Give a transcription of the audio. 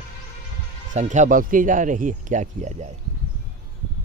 संख्या बढ़ती जा रही है, क्या किया जाए।